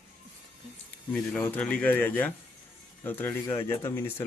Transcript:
Mire, la otra liga de allá. La otra liga de allá también está.